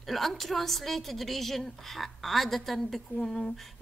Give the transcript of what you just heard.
ال untranslated region عادة بيكونوا.